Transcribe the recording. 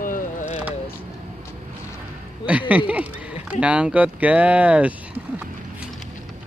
Nyangkut, guys.